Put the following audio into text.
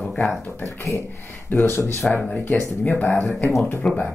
Avvocato perché dovevo soddisfare una richiesta di mio padre, è molto probabile.